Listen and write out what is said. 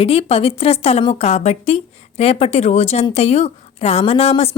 షిరిడీ పవిత్ర స్థలము కాబట్టి రేపటి రోజంతయు రామనామ.